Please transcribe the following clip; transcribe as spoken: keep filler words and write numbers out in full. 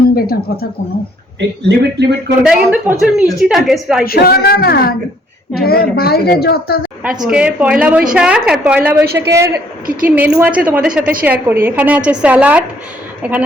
শুনবে না কথা কোনো। লিমিট লিমিট করে। এটা কিন্তু প্রচুর মিষ্টি থাকে স্প্রাইট। শোনো না, যে বাইরে যত আজকে পয়লা বৈশাখ, আর পয়লা বৈশাখের কি কি মেনু আছে তোমাদের সাথে শেয়ার করি। এখানে আছে স্যালাড, এখানে।